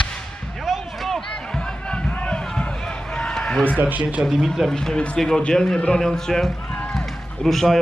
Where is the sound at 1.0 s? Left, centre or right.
Centre.